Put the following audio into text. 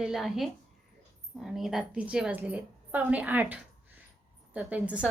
आहे आणि रात्रीचे वाजलेले आहेत 7:45. तर त्यांचं.